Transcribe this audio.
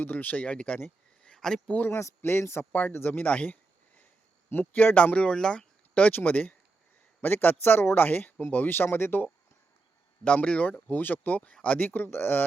दृश्य या ठिकाणी आणि पूर्ण प्लेन सपाट जमीन आहे. मुख्य डांबरी रोडला टचमध्ये, म्हणजे कच्चा रोड आहे, पण भविष्यामध्ये तो डांबरी रोड होऊ शकतो. अधिकृत.